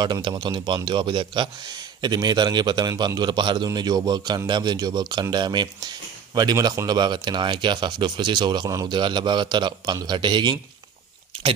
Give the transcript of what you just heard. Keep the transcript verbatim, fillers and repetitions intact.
ඉතාමත් හොඳින් පන්දු අපි දැක්කා. ඉතින් මේ තරඟයේ ප්‍රථමයෙන් පන්දුවට පහර දුන්නේ ජෝබර්ග් කණ්ඩායම. ඉතින් ජෝබර්ග් කණ්ඩායමේ වැඩිම ලකුණු ලබාගත්තේ නායකයා ෆැෆ් ඩුප්ලසිස්. ඔහු ලකුණු අනූ දෙකක් ලබාගත්තා පන්දු හැට එකකින්.